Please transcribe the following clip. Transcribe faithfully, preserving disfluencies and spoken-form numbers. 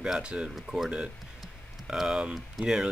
Forgot to record it. Um, you didn't really.